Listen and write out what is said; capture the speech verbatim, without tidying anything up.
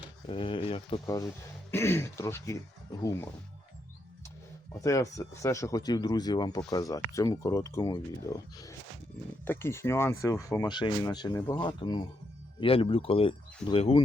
е, як то кажуть, трошки гумору. Оце я все, все, що хотів, друзі, вам показати в цьому короткому відео. М, Таких нюансів по машині наче небагато. Ну, я люблю, коли двигун.